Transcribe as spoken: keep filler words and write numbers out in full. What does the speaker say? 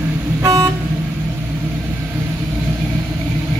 (no speech)